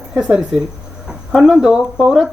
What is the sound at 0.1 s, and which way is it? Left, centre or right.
Speech, centre.